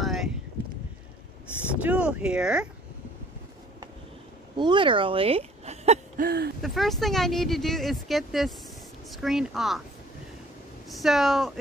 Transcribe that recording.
My stool here, literally. The first thing I need to do is get this screen off. So